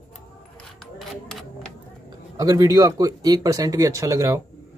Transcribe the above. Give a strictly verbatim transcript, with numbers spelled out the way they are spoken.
अगर वीडियो आपको एक परसेंट भी अच्छा लग रहा हो।